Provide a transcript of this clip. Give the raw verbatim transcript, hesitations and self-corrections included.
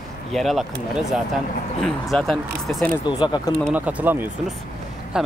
Yerel akınları zaten zaten isteseniz de uzak akınla buna katılamıyorsunuz. Hemen.